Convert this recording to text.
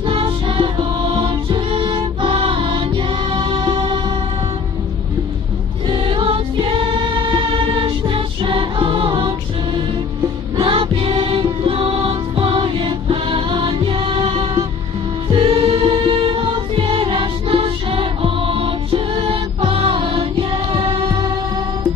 Nasze oczy, Panie. Ty otwierasz nasze oczy na piękno Twoje, Panie. Ty otwierasz nasze oczy, Panie.